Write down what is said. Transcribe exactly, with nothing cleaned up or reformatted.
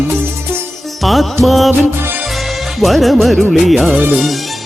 ആത്മാവിൽ വരമരുളിയാലും.